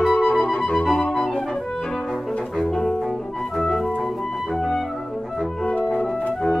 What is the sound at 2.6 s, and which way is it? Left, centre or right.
Music, centre.